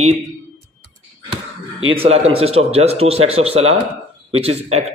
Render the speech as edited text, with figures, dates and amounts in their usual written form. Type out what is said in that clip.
Eid Salah consists of just two sets of Salah, which is